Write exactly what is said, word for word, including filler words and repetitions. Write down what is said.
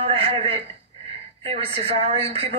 The head of it, and it was devouring people.